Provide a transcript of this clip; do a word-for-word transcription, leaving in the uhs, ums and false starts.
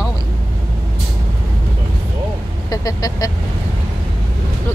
Mowing. So it's full. Look.